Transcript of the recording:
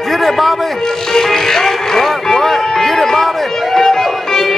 Get it, Bobby. What? Get it, Bobby.